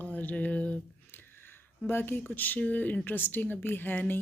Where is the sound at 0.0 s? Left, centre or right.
Left.